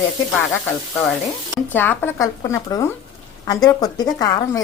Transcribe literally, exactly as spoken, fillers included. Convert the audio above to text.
వేసి బాగా కలుపుకోవాలి. చేపలు కలుపుకున్నప్పుడు అందులో కొద్దిగా కారం.